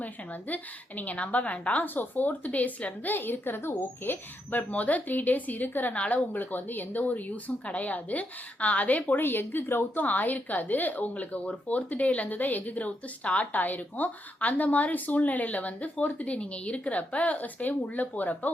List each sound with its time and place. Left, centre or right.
0.0 s speech: left
4.7 s speech: left